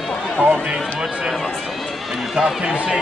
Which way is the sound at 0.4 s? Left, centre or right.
Centre.